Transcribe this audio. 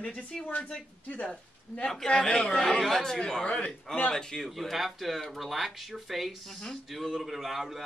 Did you see Wordzik do the neck I'm getting ready. I don't know about you, Mark. I don't know about you. You have to relax your face, do a little bit of blah, blah,